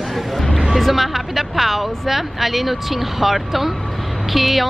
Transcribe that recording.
Fiz uma rápida pausa ali no Tim Horton, que